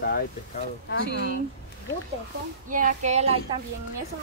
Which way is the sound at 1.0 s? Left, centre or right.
Right.